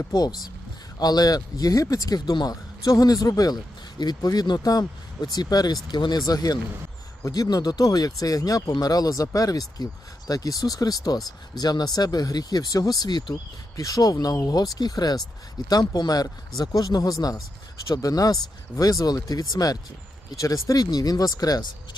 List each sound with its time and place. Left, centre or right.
0.1 s speech: left
5.9 s speech: left
13.7 s speech: left